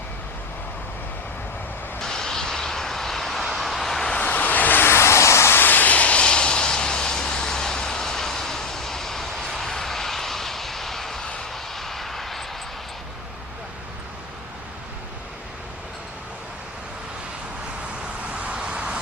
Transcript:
(no speech)